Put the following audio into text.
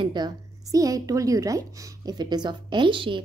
Center. See, I told you, right? If it is of L shape,